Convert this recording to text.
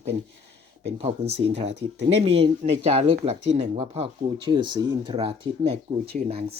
เป็นพ่อขุนศรีอินทราทิตถึงได้มีในจารึกหลักที่หนึ่งว่าพ่อกูชื่อศรีอินทราทิตแม่กูชื่อนาง